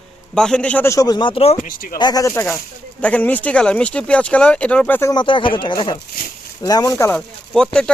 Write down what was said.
বাসন্তীর সাথে সবুজ, মাত্র 1000 টাকা। দেখেন মিষ্টি কালার, মিষ্টি পেঁয়াজ কালার, এটারও প্রাইস থাকবে মাত্র 1000 টাকা। দেখেন লেমন কালার, প্রত্যেকটা।